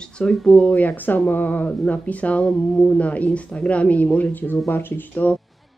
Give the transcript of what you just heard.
Coś, bo jak sama napisałam mu na Instagramie i możecie zobaczyć to.